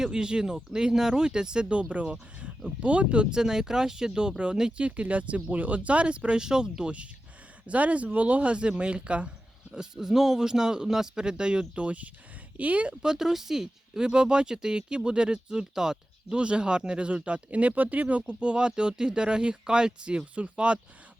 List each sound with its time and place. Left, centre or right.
0.0 s speech: centre
3.3 s speech: centre
9.7 s speech: centre
11.7 s speech: right
12.9 s speech: centre; by 18.2 s right
18.3 s speech: right